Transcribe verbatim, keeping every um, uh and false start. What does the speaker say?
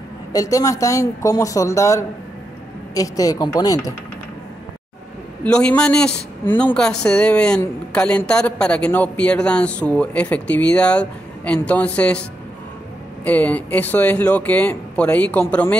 El tema está en cómo soldar este componente. Los imanes nunca se deben calentar para que no pierdan su efectividad. Entonces, eh, eso es lo que por ahí compromete.